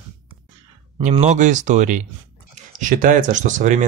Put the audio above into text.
Немного истории. Считается, что современные